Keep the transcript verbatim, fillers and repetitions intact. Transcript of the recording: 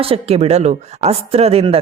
ಆಕಾಶಕ್ಕೆ ಬಿಡಲು ಅಸ್ತ್ರದಿಂದ.